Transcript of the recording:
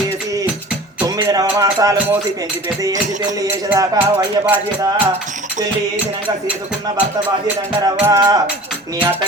చేసి 9 నవమాసాలు మోసి పెంచి పెద్ద చేసి పెళ్లి చేసేదాకా వయ్య బాధ్యత, పెళ్లి చేసినాక చేసుకున్న భర్త బాధ్యత అంటారవ్వా. నీ అత్త.